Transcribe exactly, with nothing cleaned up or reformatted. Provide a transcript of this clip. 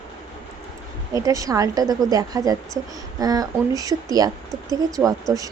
এটা সালটা দেখো দেখা যাচ্ছে উনিশশো তিয়াত্তর থেকে চুয়াত্তর।